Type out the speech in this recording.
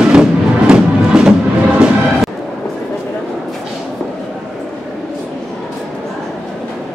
(no speech)